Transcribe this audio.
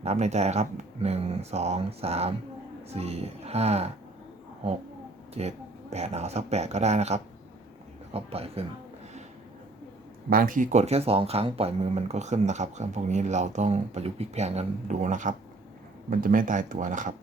นับในใจครับ 1 2 3 4 5 6 7 8เอาสัก8ก็ได้นะครับ แล้วก็ปล่อยขึ้น บางทีกดแค่2ครั้งปล่อยมือมันก็ขึ้นนะครับ เครื่องพวกนี้เราต้องประยุกต์พลิกแพลงกันดูนะครับ มันจะไม่ตายตัวนะครับ